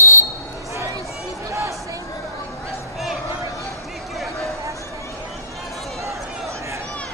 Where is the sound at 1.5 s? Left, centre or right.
Right.